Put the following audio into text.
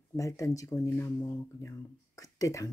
말단 직원이나 뭐 그냥 그때.